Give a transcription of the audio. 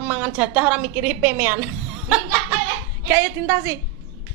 Mangan jadah ora mikiri pemean. Kayak dintasi.